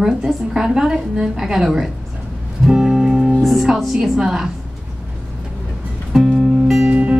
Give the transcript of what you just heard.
Wrote this and cried about it, and then I got over it. So. This is called She Gets My Laugh.